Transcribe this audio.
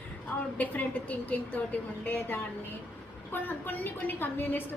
Different thinking తోటి ఉండేదాన్ని. కొన్ని కొన్ని కమ్యూనిస్ట్.